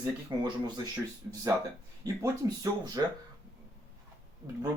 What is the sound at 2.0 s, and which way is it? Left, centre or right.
Speech, centre.